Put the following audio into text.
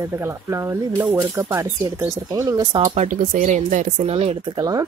எடுத்துக்கலாம். நான் வந்து இதில் 1 கப் அரிசி எடுத்து வச்சுருக்கேன். நீங்கள் சாப்பாட்டுக்கு செய்கிற எந்த அரிசினாலும் எடுத்துக்கலாம்.